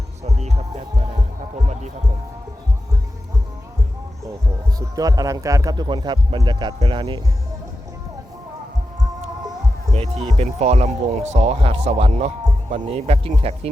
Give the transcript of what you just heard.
สวัสดีครับแอดมานาครับผมสวัสดีครับผม โอ้โห สุดยอดอลังการครับทุกคนครับ บรรยากาศเวลานี้ เวทีเป็นฟอร์ลำวงสอหาดสวรรค์เนาะวันนี้ backing track ที่